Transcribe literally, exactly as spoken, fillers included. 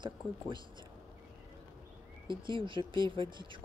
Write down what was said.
Такой гость. Иди уже пей водичку.